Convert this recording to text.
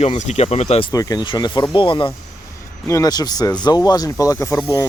Наскільки я пам'ятаю, стойка нічого не фарбована. Ну і наче все. Зауважень по лакофарбовому.